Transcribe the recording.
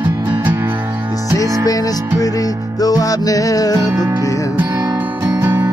They say Spain is pretty, though I've never been.